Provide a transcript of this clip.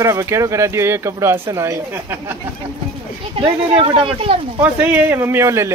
बकेरो करा दियो, ये कपड़ो आसन आयो। दे, दे, दे फटाफट। ओ सही है ये मम्मी, ओ ले ले।